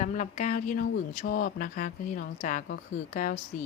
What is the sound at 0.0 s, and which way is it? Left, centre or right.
Speech, left.